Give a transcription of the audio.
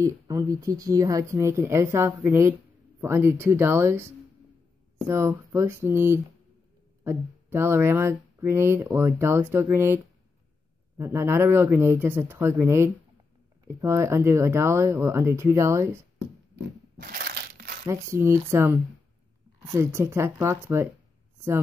I'm going to be teaching you how to make an airsoft grenade for under $2. So first you need a Dollorama grenade or a dollar store grenade. Not a real grenade, just a toy grenade. It's probably under $1 or under $2. Next you need some, this is a Tic Tac box, but some